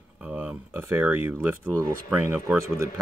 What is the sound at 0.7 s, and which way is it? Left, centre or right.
Speech, right.